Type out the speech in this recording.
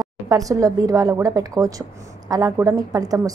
పర్సుల్లో బీరువాలో కూడా పెట్టుకోవచ్చు. అలా కూడా మీకు ఫలితం వస్తుంది.